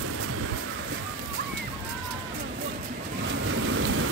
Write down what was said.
(no speech)